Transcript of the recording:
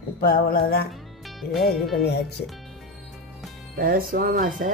இப்போ அவ்வளோதான், இதை இது பண்ணியாச்சு. இப்போ சோமாசை.